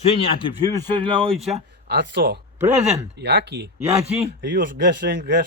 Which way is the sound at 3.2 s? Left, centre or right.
Right.